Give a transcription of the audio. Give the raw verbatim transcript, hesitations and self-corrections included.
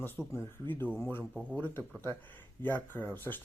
Наступних відео можемо поговорити про те, як е, все ж.